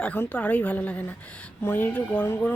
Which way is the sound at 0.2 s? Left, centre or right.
Centre.